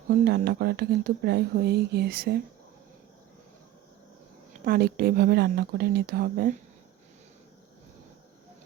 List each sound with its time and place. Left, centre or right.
0.1 s speech: right
4.6 s speech: right